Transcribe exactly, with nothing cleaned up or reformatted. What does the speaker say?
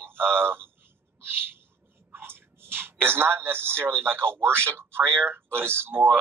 Um, it's not necessarily like a worship prayer, but it's more.